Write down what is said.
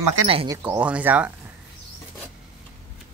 Mà cái này hình như cổ hơn hay sao á.